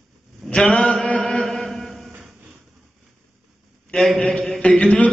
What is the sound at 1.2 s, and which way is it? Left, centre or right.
Chant, left.